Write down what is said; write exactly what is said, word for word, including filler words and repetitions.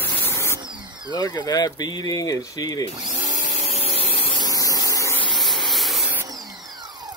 Look at that beading and sheeting.